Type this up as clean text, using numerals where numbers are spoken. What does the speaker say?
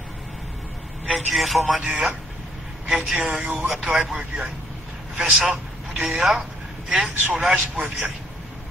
Gen ki enfòman DEA, gen ki yo ap travay pou FBI. Vincent pou DEA e Solage pou FBI.